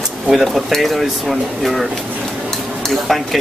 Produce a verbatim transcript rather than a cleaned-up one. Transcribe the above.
With a potato is when your your pancake.